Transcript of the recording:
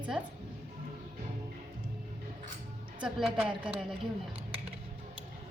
चकल्या तयार करायला घेऊया.